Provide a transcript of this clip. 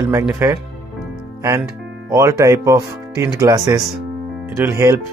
Magnifier and all type of tint glasses. It will help.